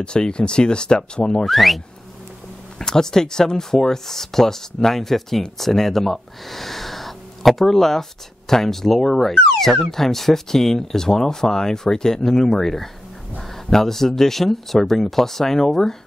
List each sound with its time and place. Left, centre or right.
0.0 s speech: left
1.4 s speech: centre
2.8 s speech: centre